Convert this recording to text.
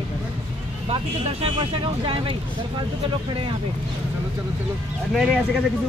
बाकी तो दर्शक वर्शक है जाए भाई, फालतू के लोग खड़े हैं यहाँ पे। चलो चलो चलो। नहीं नहीं, ऐसे कैसे किसी।